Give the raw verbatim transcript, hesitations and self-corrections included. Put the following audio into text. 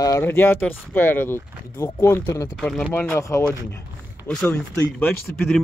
Радіатор спереду, двохконтурне, тепер нормальне охолодження. Ось він стоїть, бачите, під.